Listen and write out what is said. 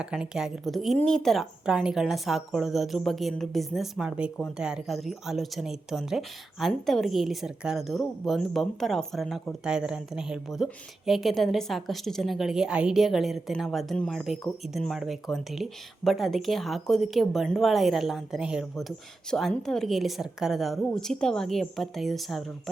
ಸಾಕಾಣಿಕೆ ಆಗಿರ್ಬೋದು, ಇನ್ನಿತರ ಪ್ರಾಣಿಗಳನ್ನ ಸಾಕೊಳ್ಳೋದು, ಅದ್ರ ಬಗ್ಗೆ ಏನಾದರೂ ಬಿಸ್ನೆಸ್ ಮಾಡಬೇಕು ಅಂತ ಯಾರಿಗಾದರೂ ಆಲೋಚನೆ ಇತ್ತು ಅಂದರೆ ಅಂಥವ್ರಿಗೆ ಇಲ್ಲಿ ಸರ್ಕಾರದವರು ಒಂದು ಬಂಪರ್ ಆಫರನ್ನು ಕೊಡ್ತಾ ಇದ್ದಾರೆ ಅಂತಲೇ ಹೇಳ್ಬೋದು. ಯಾಕೆಂತಂದರೆ ಸಾಕಷ್ಟು ಜನಗಳಿಗೆ ಐಡಿಯಾಗಳಿರುತ್ತೆ, ನಾವು ಅದನ್ನು ಮಾಡಬೇಕು ಇದನ್ನು ಮಾಡಬೇಕು ಅಂಥೇಳಿ, ಬಟ್ ಅದಕ್ಕೆ ಹಾಕೋದಕ್ಕೆ ಬಂಡವಾಳ ಇರಲ್ಲ ಅಂತಲೇ ಹೇಳ್ಬೋದು. ಸೊ ಅಂಥವ್ರಿಗೆ ಇಲ್ಲಿ ಸರ್ಕಾರದವರು ಉಚಿತವಾಗಿ 75,000 ರೂಪಾಯಿ.